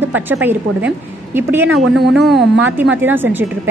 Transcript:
பச்சை பயிறு போடுவேன். இப்படியே நான் ஒன்று ஒன்றும் மாற்றி மாற்றி தான் செஞ்சிட்ருப்பேன்.